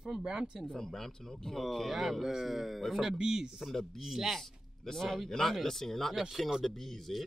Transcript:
From Brampton, though. From Brampton, okay, okay. Yeah, bro. From the bees. From the bees. Slack. Listen, you're not the king of the bees, eh?